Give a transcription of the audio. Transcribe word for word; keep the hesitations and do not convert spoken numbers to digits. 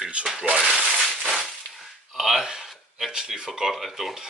Feel so dry. I actually forgot I don't.